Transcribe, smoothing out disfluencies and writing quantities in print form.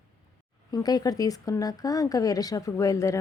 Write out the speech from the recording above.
ఇంకా ఇక్కడ తీసుకున్నాక ఇంకా వేరే షాప్కి బయలుదేరాము.